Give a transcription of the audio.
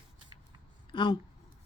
เอา